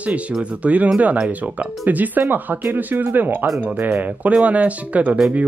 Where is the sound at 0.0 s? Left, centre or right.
Right.